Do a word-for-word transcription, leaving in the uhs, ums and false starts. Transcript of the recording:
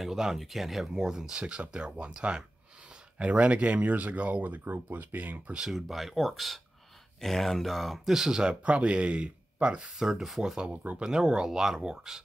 Angle down. You can't have more than six up there at one time. I ran a game years ago where the group was being pursued by orcs. And uh, this is a probably a about a third to fourth level group, and there were a lot of orcs.